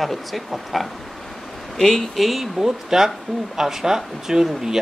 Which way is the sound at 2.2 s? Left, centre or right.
Centre.